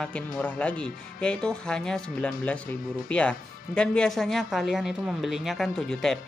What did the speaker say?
Makin murah lagi, yaitu hanya Rp19.000. Dan biasanya kalian itu membelinya kan 7 tab.